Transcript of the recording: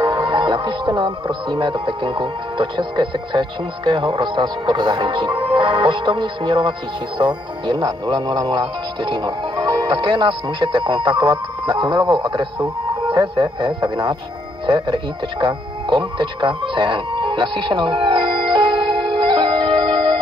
Napište nám prosíme do Pekingu, do České sekce Čínského rozhlasu pro zahraničí. Poštovní směrovací číslo 100040. Také nás můžete kontaktovat na e-mailovou adresu cze@cri.com.cn. Naslyšenou.